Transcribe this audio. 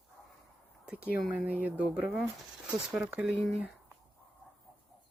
Такі у мене є добрива фосфорокалійні.